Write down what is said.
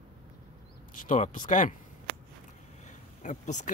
Что, отпускаем? Отпускаем.